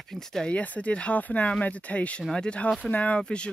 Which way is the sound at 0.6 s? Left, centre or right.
Left.